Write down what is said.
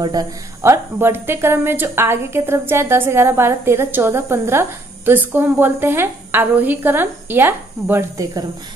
Order. और बढ़ते क्रम में जो आगे की तरफ जाए 10, 11, 12, 13, 14, 15, तो इसको हम बोलते हैं आरोही क्रम या बढ़ते क्रम।